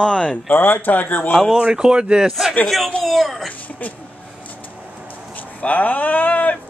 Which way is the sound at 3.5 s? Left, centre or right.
Left.